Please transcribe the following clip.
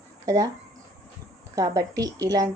కదా. కాబట్టి ఇలాంటి.